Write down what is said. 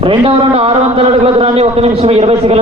రెండవ రౌండ్ 600 అడుగుల దూరాన్ని 1 నిమిషం 20 సెకండ్ల.